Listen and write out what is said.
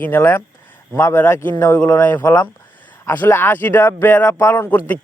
কিনলাম, মা ভেড়া কিনে ওইগুলো আমি ফেলাম। আসলে 80টা ভেড়া পালন করতে।